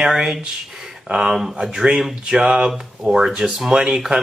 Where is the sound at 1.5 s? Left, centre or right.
Centre.